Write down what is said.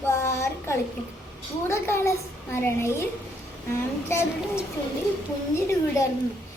പാറി കളിക്കും. ഭൂതകാല സ്മരണയിൽ നാംചാരുടെ ചുണ്ടിൽ പുഞ്ചിരി വിടർന്നു.